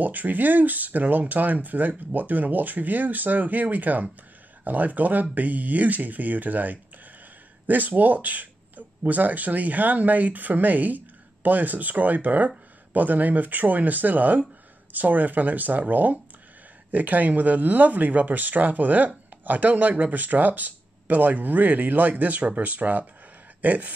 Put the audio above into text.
Watch reviews. It's been a long time without doing a watch review, so here we come. And I've got a beauty for you today. This watch was actually handmade for me by a subscriber by the name of Troy Nasillo. Sorry I pronounced that wrong. It came with a lovely rubber strap with it. I don't like rubber straps, but I really like this rubber strap. It